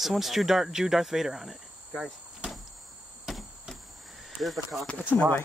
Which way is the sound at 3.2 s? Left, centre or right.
Centre.